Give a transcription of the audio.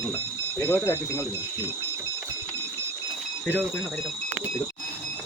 Regulator এক signal দিবেন। Video করে না বাইরে।